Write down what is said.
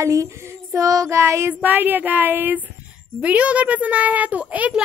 So guys bye dear guys. Video अगर पसंद आया है तो एक।